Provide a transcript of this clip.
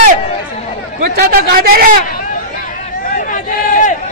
कुछ तो कह दे रे।